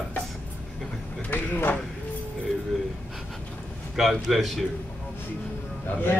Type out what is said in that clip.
Praise the Lord. Amen. God bless you. God bless.